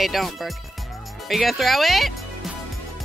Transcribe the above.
Hey, don't, Brooke. Are you gonna throw it?